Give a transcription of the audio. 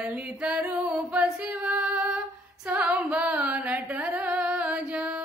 Lalitha Roopa Shiva Samba Nataraja.